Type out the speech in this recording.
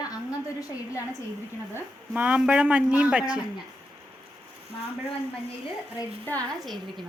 അങ്ങനത്തെ ഒരു ഷെയ്ഡിലാണ് ചെയ്തിരിക്കുന്നത്. മാമ്പഴ മഞ്ഞയും പച്ച. മാമ്പഴ മഞ്ഞ, മാമ്പഴ മഞ്ഞയിൽ റെഡാണ് ചെയ്തിരിക്കുന്നത്.